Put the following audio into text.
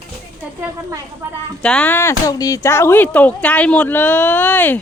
จะเจอกันใหม่ค่ะป้าดา จ้าโชคดีจ้า อุ้ยตกใจหมดเลย